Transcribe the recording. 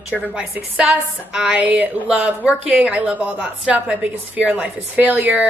Driven by success. I love working. I love all that stuff. My biggest fear in life is failure.